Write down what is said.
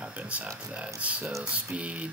Happens after that. So speed.